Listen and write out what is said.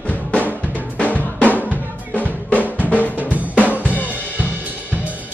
(no speech)